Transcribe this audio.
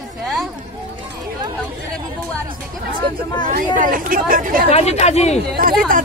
ताजी ताजी।